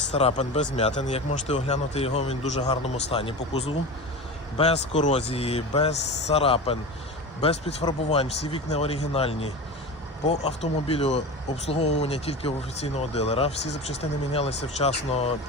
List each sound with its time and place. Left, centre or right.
0.1 s speech: centre